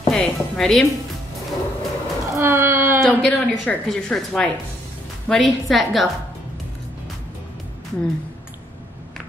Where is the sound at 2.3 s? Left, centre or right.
Right.